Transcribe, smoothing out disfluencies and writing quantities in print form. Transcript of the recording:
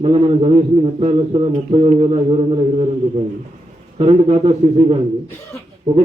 మళ్ళీ మనం జమ చేసింది 36,37,722 రూపాయలు. కరెంటు ఖాతా సీసీ బ్యాంక్. ఒక.